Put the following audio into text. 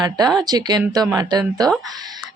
చికెన్తో, మటన్తో.